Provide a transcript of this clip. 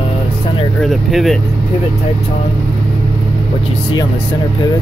Center or the pivot type tongue, what you see on the center pivot.